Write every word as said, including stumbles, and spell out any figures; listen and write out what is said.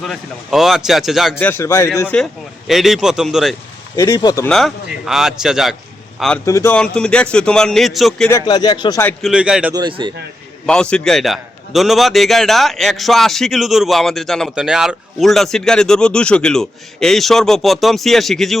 ও আচ্ছা আচ্ছা, যাক, দেশের বাইরে দিয়েছে, এটাই প্রথম ধরে, এটাই প্রথম না? আচ্ছা যাক। আর তুমি তো অন- তুমি দেখছো, তোমার নিজ চোখকে দেখলা যে একশো ষাট কিলো এই গাড়িটা দৌড়াইছে, বাউ সিট গাড়িটা। ধন্যবাদ। এই গাড়িটা একশো আশি কিলো ধরবো আমাদের জানা মতো, আর উল্টা সিট গাড়ি ধরবো দুইশো কিলো। এই সর্বপ্রথম ছিয়াশি কেজি।